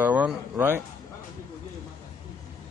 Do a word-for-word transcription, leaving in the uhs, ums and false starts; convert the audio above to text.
That one, right?